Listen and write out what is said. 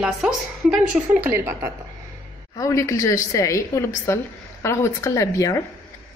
La sauce، من بعد نشوفو نقلي البطاطا. هاوليك الدجاج تاعي والبصل راهو تقلى bien.